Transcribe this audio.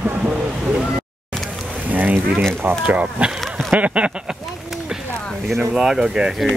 Nanny's eating a cough drop. You gonna vlog? Okay, here you